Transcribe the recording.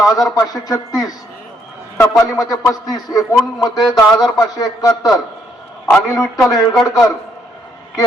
10,536, टपाली मते 35, एकूण मते 10,571. अनिल विठ्ठल हेळगडकर. के.